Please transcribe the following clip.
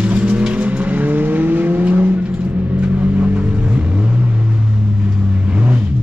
(no speech)